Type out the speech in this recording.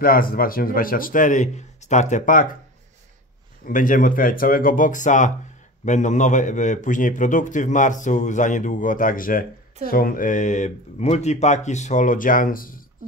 Class 2024 Starter Pack. Będziemy otwierać całego boksa. Będą nowe później produkty w marcu, za niedługo także. Są multipaki z Hologians.